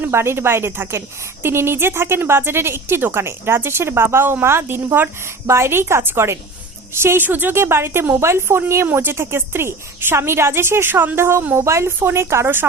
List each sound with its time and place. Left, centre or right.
0.1 s a woman's voice: right
7.3 s a woman's voice: right